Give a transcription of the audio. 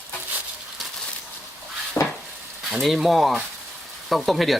อันนี้หม้อ ต้องต้มให้เดือด